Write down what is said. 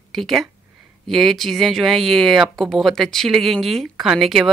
ठीक है, ये चीज़ें जो हैं ये आपको बहुत अच्छी लगेंगी खाने के वक्त।